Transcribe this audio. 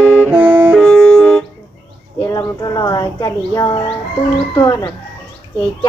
Ces los mus rau los cas nim yog tub tuag na, ces